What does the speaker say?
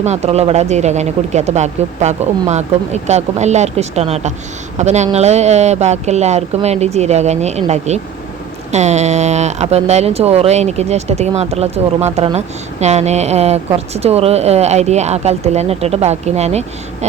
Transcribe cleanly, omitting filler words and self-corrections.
മാത്രമുള്ളൂ ഇവിടെ ജീരകഞ്ഞി കുടിക്കാത്ത. ബാക്കി ഉപ്പാക്കും ഉമ്മാക്കും ഇക്കാക്കും എല്ലാവർക്കും ഇഷ്ടമാണ് കേട്ടോ. അപ്പോൾ ഞങ്ങൾ ബാക്കി എല്ലാവർക്കും വേണ്ടി ജീരകഞ്ഞി ഉണ്ടാക്കി. അപ്പോൾ എന്തായാലും ചോറ് എനിക്ക് ജ്യേഷ്ഠത്തിക്ക് മാത്രമുള്ള ചോറ് മാത്രമാണ്. ഞാൻ കുറച്ച് ചോറ് അരി ആ കലത്തിൽ തന്നെ ഇട്ടിട്ട് ബാക്കി ഞാൻ